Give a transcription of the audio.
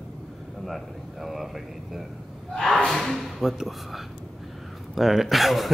I'm not gonna. I don't know if I can eat that. What the fuck? All right.